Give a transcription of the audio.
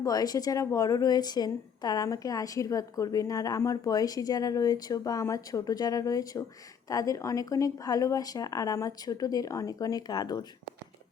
বয়সে যারা বড় রয়েছেন তারা আমাকে আশীর্বাদ করবেন, আর আমার বয়সী যারা রয়েছে বা আমার ছোট যারা রয়েছে তাদের অনেক অনেক ভালোবাসা, আর আমার ছোটদের অনেক অনেক আদর।